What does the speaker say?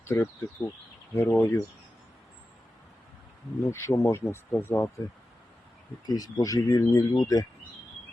Триптиху героїв. Ну, що можна сказати? Якісь божевільні люди.